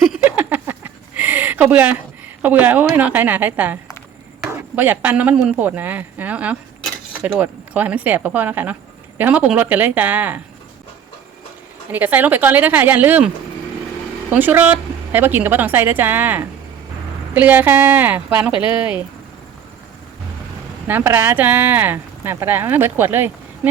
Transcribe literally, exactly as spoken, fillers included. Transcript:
เขาเบื่อเขาเบื่อโอ้ยเนาะขายหน้าขายตา บ่อยากปั่นเนาะมันมุนโพดนะเอาเอา ไปโหลดขอให้มันแสบก็พอเนาะค่ะเนาะเดี๋ยวเรามาปรุงรสกันเลยจ้า อันนี้ก็ใส่ลงไปก่อนเลยนะคะอย่าลืม ผงชูรสใครบ่กินก็บ่ต้องใส่เด้อจ้า เกลือค่ะวางลงไปเลย น้ำปลาร้าจ้า น้ำปลาร้าเบิดขวดเลย